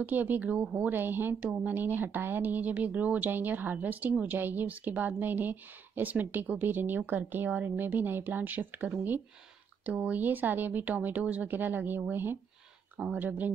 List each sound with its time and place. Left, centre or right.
0.0 s a woman's voice: right